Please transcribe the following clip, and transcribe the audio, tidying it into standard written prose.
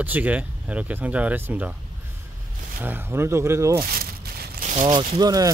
멋지게 이렇게 성장을 했습니다. 오늘도 그래도 주변에.